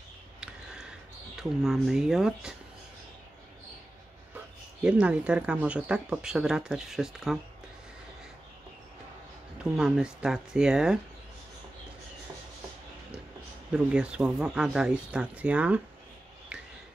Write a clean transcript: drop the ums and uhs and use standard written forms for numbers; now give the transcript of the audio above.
Tu mamy J. Jedna literka może tak poprzewracać wszystko. Tu mamy stację. Drugie słowo, Ada i stacja.